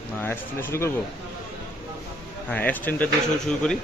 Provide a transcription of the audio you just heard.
না, S10 শুরু করবো। হ্যাঁ, S10টা দিয়ে শুরু করি।